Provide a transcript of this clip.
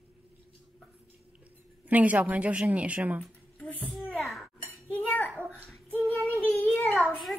那个小朋友就是你是吗？不是啊，今天那个音乐老师。